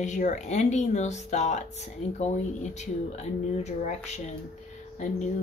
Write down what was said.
As you're ending those thoughts and going into a new direction, a new